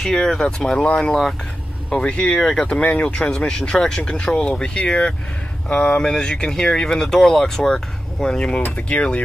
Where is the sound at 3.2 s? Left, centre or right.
Centre.